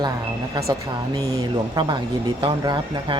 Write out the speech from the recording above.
ลาวนะคะ สถานีหลวงพระบางยินดีต้อนรับนะคะ